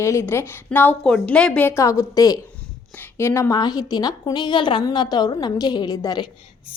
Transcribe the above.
ಹೇಳಿದರೆ ನಾವು ಕೊಡಲೇಬೇಕಾಗುತ್ತೆ ಎನ್ನೋ ಮಾಹಿತಿನ ಕುಣಿಗಲ್ ರಂಗನಾಥ್ ಅವರು ನಮಗೆ ಹೇಳಿದ್ದಾರೆ.